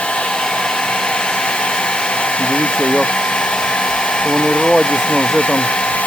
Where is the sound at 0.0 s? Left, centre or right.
Left.